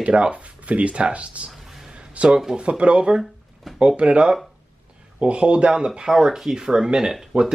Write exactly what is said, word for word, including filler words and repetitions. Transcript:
It out for these tests. So we'll flip it over, open it up, we'll hold down the power key for a minute. What